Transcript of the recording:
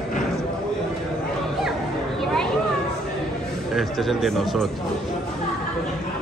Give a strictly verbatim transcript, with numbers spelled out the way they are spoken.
Este es el de nosotros.